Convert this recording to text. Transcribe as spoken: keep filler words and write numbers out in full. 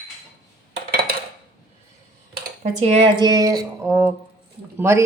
પછી જે મરી.